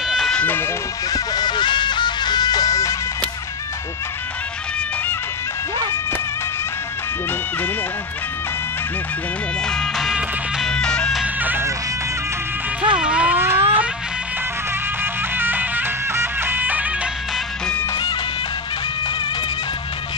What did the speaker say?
Ini kan. 3 minit, 3 minit lah. Ni, 3 minit lah.